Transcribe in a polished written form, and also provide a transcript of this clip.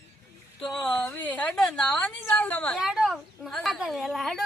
તો હવે હેડો, નાવાની જાવ તમારે. હેડો, ના તો વેલા હેડો.